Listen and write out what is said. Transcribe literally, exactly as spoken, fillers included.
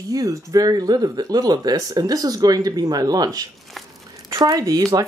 Used very little of, little of this, and this is going to be my lunch. Try these. Like